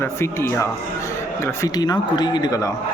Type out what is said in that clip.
கிராஃபிட்டியா? கிராஃபிட்டினா குறியீடுகளா?